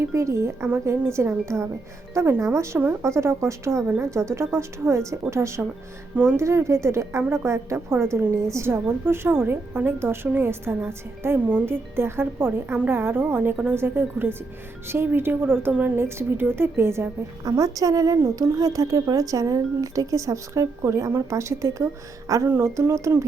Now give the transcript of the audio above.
পেরিয়ে আমাকে নিচে নামতে হবে। তবে নামার সময় অতটাও কষ্ট হবে না যতটা কষ্ট হয়েছে ওঠার সময়। মন্দিরের ভেতরে আমরা কয়েকটা ফটো তুলে নিয়েছি। জবলপুর শহরে অনেক দর্শনীয় স্থান আছে, তাই মন্দির দেখার পরে আমরা আরও অনেক অনেক জায়গায় ঘুরেছি। সেই ভিডিওগুলো তোমরা নেক্সট ভিডিওতে পেয়ে যাবে। আমার চ্যানেলে নতুন হয়ে থাকলে পরে চ্যানেলটিকে সাবস্ক্রাইব করে আমার পাশে থেকেও আরও নতুন নতুন।